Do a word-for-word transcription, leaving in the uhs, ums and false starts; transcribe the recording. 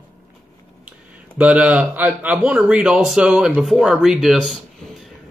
But uh, I, I want to read also, and before I read this,